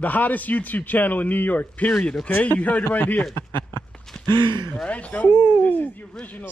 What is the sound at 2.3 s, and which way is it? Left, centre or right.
Speech, left.